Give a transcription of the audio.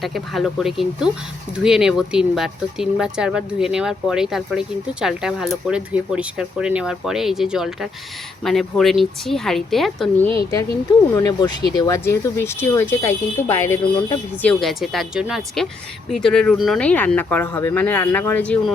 ভালো করে কিন্তু ধুয়ে নেব তিনবার। তো তিনবার চারবার ধুয়ে নেওয়ার পরেই তারপরে কিন্তু চালটা ভালো করে ধুয়ে পরিষ্কার করে নেওয়ার পরে এই যে জলটা মানে ভরে নিচ্ছি হাঁড়িতে, তো নিয়ে এটা কিন্তু উনুনে বসিয়ে দেবো। আর যেহেতু বৃষ্টি হয়েছে তাই কিন্তু বাইরের উনুনটা ভিজেও গেছে, তার জন্য আজকে ভিতরের উনুনেই রান্না করা হবে। মানে রান্নাঘরে যে উনুন।